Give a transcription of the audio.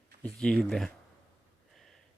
Їде.